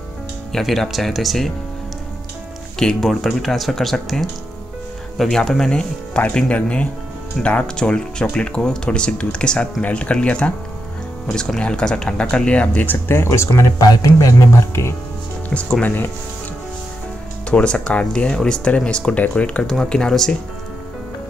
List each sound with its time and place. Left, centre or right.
0.5 s speech: centre
2.8 s speech: centre
3.3 s speech: centre
5.7 s speech: left
12.8 s speech: left
13.3 s speech: left
15.5 s speech: centre
17.5 s speech: left
18.3 s speech: centre
19.6 s speech: centre